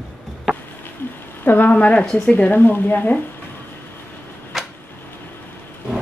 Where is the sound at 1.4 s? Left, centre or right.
Left.